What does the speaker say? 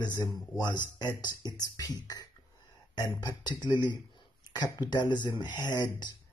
Was at its peak, and particularly capitalism had